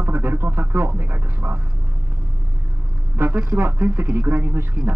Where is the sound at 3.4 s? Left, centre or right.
Right.